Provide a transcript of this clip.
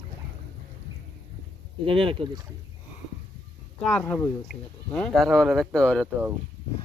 এই যে আমি আরেকটা দিচ্ছি। কার হবে হচ্ছে হ্যাঁ? কার আমার দেখতে পারে তো।